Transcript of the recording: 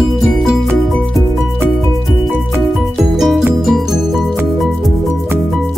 (no speech)